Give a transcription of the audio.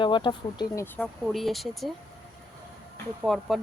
জবাটা ফুটেনি, সব কুড়ি এসেছে, পরপর।